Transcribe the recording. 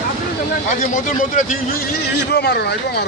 আজকে মধুর মধুর ইবো মারো না, ইবো মারো।